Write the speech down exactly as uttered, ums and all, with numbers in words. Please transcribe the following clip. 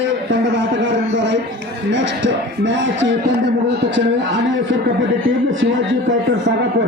ತಂಡದ ಆಟಗಾರರೆಂದರೆ next match ಈ ಪಂದ್ಯ ಮುಗಿದ ತಕ್ಷಣವೇ ಆನೇಶ್ವರ್ ಕಬಡ್ಡಿ ಟೀಮ್, ಶಿವಾಜಿ ಫೈಟರ್ ಸಾಗಾಪುರ್.